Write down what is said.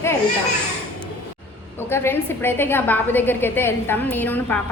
వెళ్తాం. Okay friends, ఇప్పుడైతే ఇక బాబు దగ్గరికి అయితే వెళ్తాం. నేను పాప.